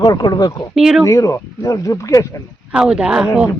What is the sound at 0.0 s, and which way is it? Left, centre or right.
Speech, left.